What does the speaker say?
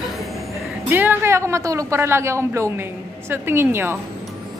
Di na lang kaya ako matulog para lagi akong blooming. Sa tingin nyo?